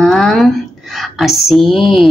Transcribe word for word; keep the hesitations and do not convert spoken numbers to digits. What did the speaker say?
Ng asin.